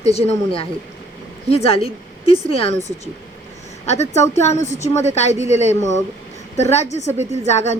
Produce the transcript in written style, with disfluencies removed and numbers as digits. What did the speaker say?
त्याचे नमुने आहेत. ही झाली तिसरी अनुसूची. आता चौथ्या अनुसूचीमध्ये काय दिलेलं आहे मग? तर राज्यसभेतील जागांची.